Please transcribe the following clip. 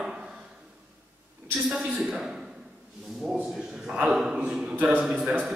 Czysta fizyka. No mózg jeszcze. Ale no teraz, więc teraz.